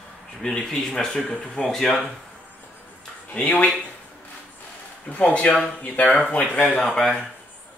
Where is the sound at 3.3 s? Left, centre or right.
Left.